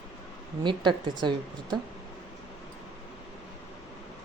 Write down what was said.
मीठ टाकते चवीपुरतं.